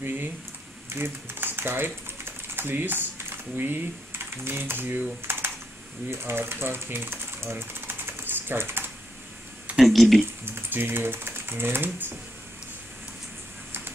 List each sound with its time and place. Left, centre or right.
0.0 s speech: right
9.8 s a sound: centre
10.4 s speech: right